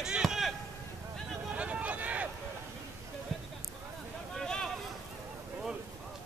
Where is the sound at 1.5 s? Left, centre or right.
Centre.